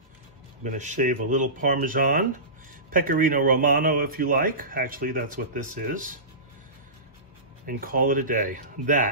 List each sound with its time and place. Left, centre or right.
0.7 s speech: right
7.6 s speech: right